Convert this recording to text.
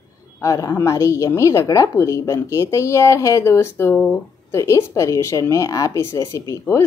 और हमारी यमी रगड़ा पूरी बनके तैयार है दोस्तों। तो इस पर्युषण में आप इस रेसिपी को